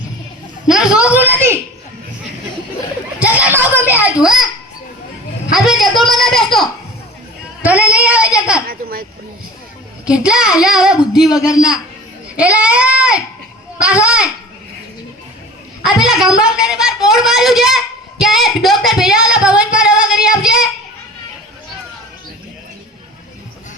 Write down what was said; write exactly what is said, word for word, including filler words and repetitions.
નાનું છોકરું નથી. ચક્કરમાં હું બે હતું? હા હા, તો ચક્કરમાં ના બેસતો, તને નહીં આવે ચક્કર. કેટલા હાલ્યા હવે બુદ્ધિ વગરના. એલા એ પાછો આય. આ પેલા કમ્પાઉન્ડરે બાર બોર્ડ માર્યું છે કે એ ડોક્ટર ભેજાવાલા ભવનમાં દવા કરી આપજે.